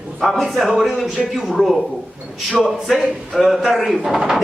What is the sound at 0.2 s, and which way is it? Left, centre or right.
Speech, centre.